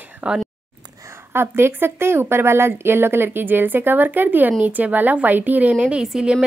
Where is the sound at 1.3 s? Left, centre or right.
Right.